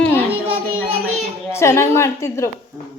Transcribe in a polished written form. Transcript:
ಚೆನ್ನಾಗಿ ಮಾಡ್ತಿದ್ರು.